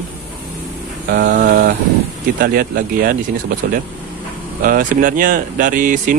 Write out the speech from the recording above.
Kita lihat lagi ya di sini sobat solder. Sebenarnya dari sini.